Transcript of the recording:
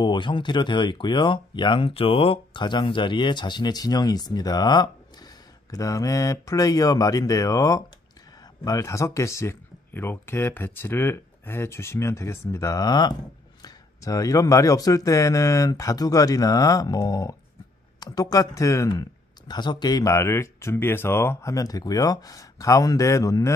형태로 되어 있고요. 양쪽 가장자리에 자신의 진영이 있습니다. 그 다음에 플레이어 말인데요. 말 5개씩 이렇게 배치를 해 주시면 되겠습니다. 자, 이런 말이 없을 때는 바둑알이나 뭐 똑같은 5개의 말을 준비해서 하면 되고요. 가운데 놓는